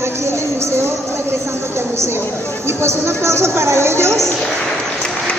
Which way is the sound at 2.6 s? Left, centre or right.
Right.